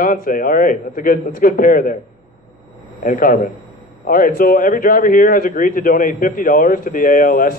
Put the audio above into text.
All right, that's a good pair there. And Carmen. All right, so every driver here has agreed to donate $50 to the ALS.